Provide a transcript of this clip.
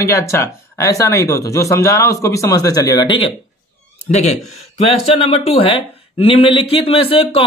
अच्छा, ऐसा नहीं दोस्तों, जो समझा रहा हूं उसको भी समझते चलिएगा, ठीक है। देखिए क्वेश्चन नंबर 2 है, निम्नलिखित में से